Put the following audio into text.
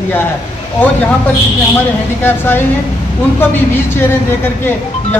दिया है। और यहाँ पर जितने हमारे हैंडीकैप्स आए हैं उनको भी व्हील चेयरें दे करके।